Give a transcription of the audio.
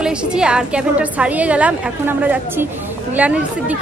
চলে এসেছি আর কেভেন্টার্স ছাড়িয়ে গেলাম। এখন আমরা যাচ্ছি গ্ল্যানেরিসের দিকে।